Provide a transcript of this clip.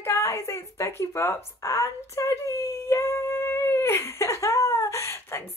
Guys, it's Becky Bops and Teddy, yay! Thanks.